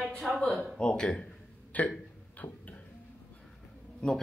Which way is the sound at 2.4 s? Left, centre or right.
Left.